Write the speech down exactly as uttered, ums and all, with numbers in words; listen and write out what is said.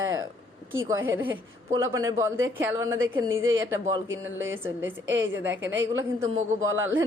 কি কয় রে, পোলাপানের বল দিয়ে খেলনা দেখে নিজেই একটা বল কিনে লইয়ে চলেছে। এই যে দেখেন, এইগুলো কিন্তু মগু বল আনলে।